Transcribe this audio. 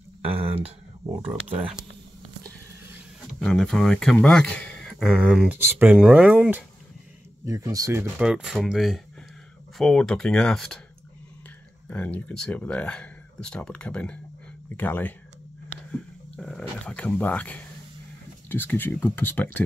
And wardrobe there. And if I come back and spin round, you can see the boat from the forward looking aft, and you can see over there the starboard cabin, the galley. And if I come back, it just gives you a good perspective.